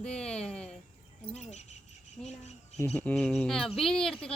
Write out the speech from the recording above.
என்னது மீனா? வீடியோ எடுத்துக்கலாம்.